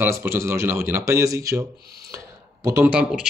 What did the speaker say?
Společnost je založena hodně na penězích, že jo? Potom tam určitě